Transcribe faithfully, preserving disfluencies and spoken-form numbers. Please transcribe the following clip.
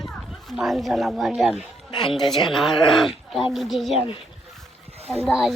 Ben canavarım. Ben de canavarım. Daha gideceğim. Ben daha.